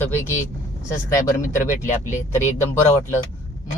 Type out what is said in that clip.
पैकी सबस्क्रायबर मित्र भेटले आपले, तर एकदम बरं वाटलं.